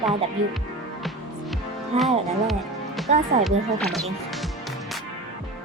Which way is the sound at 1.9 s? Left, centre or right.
Centre.